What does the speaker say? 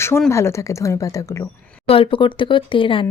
ভীষণ ভালো থাকে ধনেপাতাগুলো। গল্প করতে করতে রান্না।